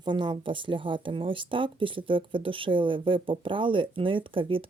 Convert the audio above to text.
Вона у вас лягатиме ось так. Після того, як ви дошили, ви попрали, нитка від